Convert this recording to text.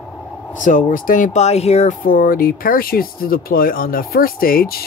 So we're standing by here for the parachutes to deploy on the first stage.